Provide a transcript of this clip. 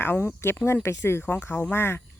เอาเก็บเงินไปซื้อของเขามา